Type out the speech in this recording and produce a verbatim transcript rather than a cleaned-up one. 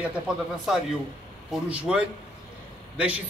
Até pode avançar e eu pôr o joelho, deixo.